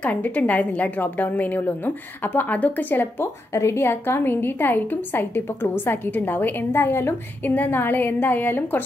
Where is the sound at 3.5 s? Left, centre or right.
Left.